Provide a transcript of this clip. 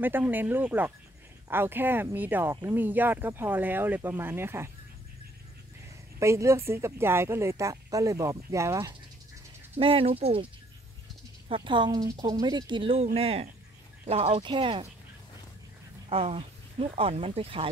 ไม่ต้องเน้นลูกหรอก เอาแค่มีดอกหรือมียอดก็พอแล้วเลยประมาณนี้ค่ะ ไปเลือกซื้อกับยายก็เลยบอกยายว่า แม่หนูปลูก ฟักทองคงไม่ได้กินลูกแน่ เราเอาแค่ ลูกอ่อนมันไปขาย